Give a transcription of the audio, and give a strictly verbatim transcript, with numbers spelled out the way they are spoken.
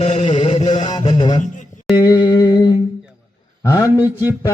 रे देवा. धन्यवाद. आम्हीची.